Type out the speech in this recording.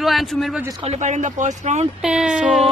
And Sumir was disqualified in the first round. So.